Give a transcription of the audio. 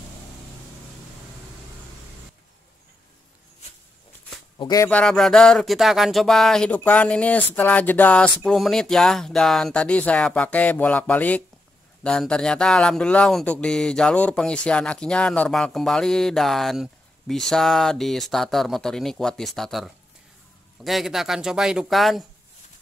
Oke para brother, kita akan coba hidupkan ini setelah jeda 10 menit ya. Dan tadi saya pakai bolak-balik dan ternyata alhamdulillah untuk di jalur pengisian akinya normal kembali dan bisa di starter. Motor ini kuat di starter. Oke, kita akan coba hidupkan.